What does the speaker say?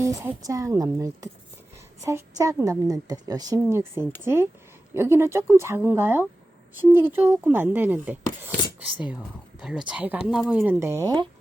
살짝 넘을 듯, 살짝 넘는 듯. 요 16cm. 여기는 조금 작은가요? 16이 조금 안 되는데. 글쎄요. 별로 차이가 안 나 보이는데.